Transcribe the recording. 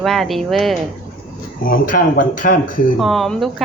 ว่าดีเวอร์ หอมข้ามวันข้ามคืน หอมลูก